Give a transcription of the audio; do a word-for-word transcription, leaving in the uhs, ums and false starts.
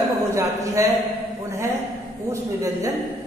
हो जाती है उन्हें ऊष्म व्यंजन।